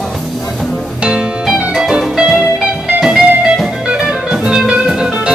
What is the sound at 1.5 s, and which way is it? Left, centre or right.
Music, centre.